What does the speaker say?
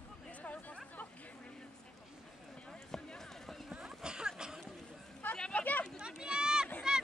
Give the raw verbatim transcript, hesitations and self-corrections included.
Vi skal jo.